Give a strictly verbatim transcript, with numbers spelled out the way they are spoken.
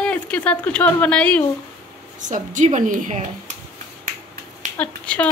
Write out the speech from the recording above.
इसके साथ कुछ और बनाई हो? सब्जी बनी है। अच्छा।